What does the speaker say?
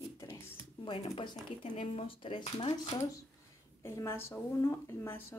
Y 3. Bueno, pues aquí tenemos tres mazos, el mazo 1, el mazo